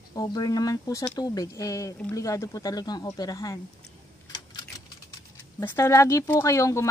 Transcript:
Over naman po sa tubig, eh obligado po talagang operahan. Basta lagi po kayong